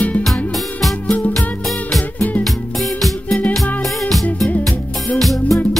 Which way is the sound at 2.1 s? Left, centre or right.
Left.